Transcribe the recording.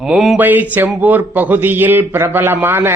மும்பை செம்பூர் பகுதியில் பிரபலமான